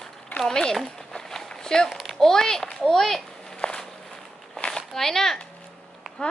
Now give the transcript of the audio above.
มองไม่เห็น ชึบอุ้ยอุ้ย อะไรน่ะ